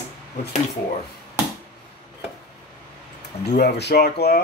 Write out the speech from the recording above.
Let's do 4. I do have a shot glass.